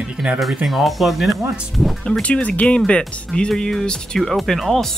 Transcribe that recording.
You can have everything all plugged in at once. Number 2 is a Gamebit. These are used to open all